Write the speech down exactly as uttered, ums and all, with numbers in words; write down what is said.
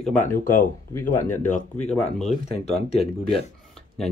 Các bạn yêu cầu, quý vị các bạn nhận được, quý vị các bạn mới phải thanh toán tiền bưu điện.